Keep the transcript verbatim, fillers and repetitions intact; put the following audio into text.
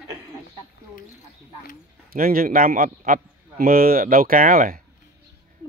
ហ្នឹងយើងដាំអត់អត់មើលរដូវកាលហ៎។